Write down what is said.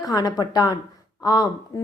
காணப்பட்டான். ஆம்.